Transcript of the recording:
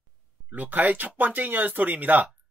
루카의 첫 번째 인연 스토리입니다.